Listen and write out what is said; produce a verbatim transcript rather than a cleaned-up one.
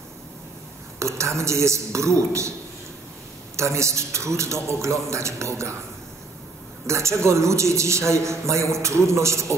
Bo tam, gdzie jest brud, tam jest trudno oglądać Boga. Dlaczego ludzie dzisiaj mają trudność w